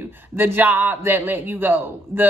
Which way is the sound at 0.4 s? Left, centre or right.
Right.